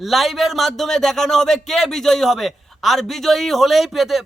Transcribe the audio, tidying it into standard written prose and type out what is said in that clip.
লাইভের মাধ্যমে দেখানো হবে কে বিজয়ী হবে। আর বিজয়ী হলেই পেতে।